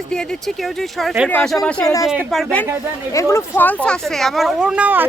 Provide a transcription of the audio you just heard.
দিয়ে দিচ্ছি, কেউ যদি সরাসরি আসেন চলে আসতে পারবেন। এগুলো ফলস আছে, আবার ওড়নাও।